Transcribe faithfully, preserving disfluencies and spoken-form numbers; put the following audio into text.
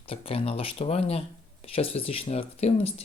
Таке налаштування. Під час фізичної активності.